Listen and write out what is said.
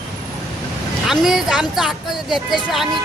आम्ही आमचा हक्क घेतल्याशिवाय आम्ही.